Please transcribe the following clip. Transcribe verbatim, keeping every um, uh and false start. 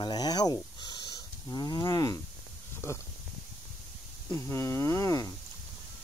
มาแล้ว อืม อืม